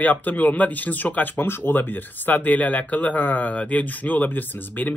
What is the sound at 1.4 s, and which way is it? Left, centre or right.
Speech, left.